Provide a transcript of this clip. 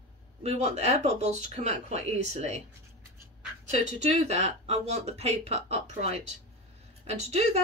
We want the air bubbles to come out quite easily. So to do that, I want the paper upright. And to do that,